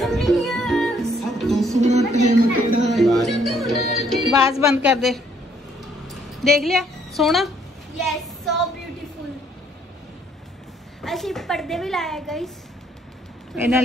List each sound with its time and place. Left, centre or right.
0.0 s music: centre
1.8 s chatter: right
2.9 s music: centre
4.6 s speech: centre
4.9 s a woman's voice: centre
6.0 s a sound: centre
8.0 s child singing: centre
11.0 s a woman's voice: centre